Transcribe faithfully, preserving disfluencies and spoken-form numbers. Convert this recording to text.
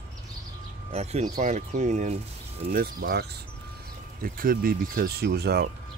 I couldn't find a queen in, in this box. It could be because she was out.